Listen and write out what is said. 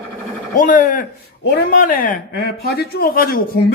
오늘 오랜만에 파지 주워가지고.